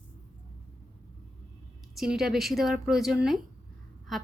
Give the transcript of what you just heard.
চিনিটা বেশি দেওয়ার প্রয়োজন নেই, হাফ।